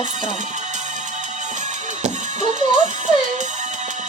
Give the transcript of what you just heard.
Pomocy!